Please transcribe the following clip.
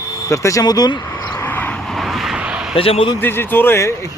तर त्याच्यामधून ते जे चोर आहे.